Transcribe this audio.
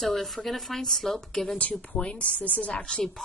So if we're going to find slope given 2 points, this is actually